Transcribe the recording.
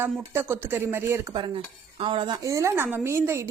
முட்டை கொத்துக்கறி மாதிரியே இருக்கு பாருங்க. அவ்வளோதான். இதில் நம்ம மீந்த.